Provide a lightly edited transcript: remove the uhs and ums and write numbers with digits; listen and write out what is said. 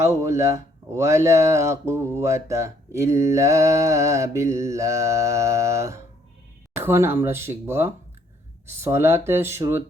হাওলা ওয়ালা কুওয়াতা ইল্লা বিল্লাহ। এখন আমরা শিখব সলাতের শুরুতে।